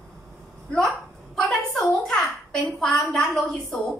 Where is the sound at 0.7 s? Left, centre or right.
Centre.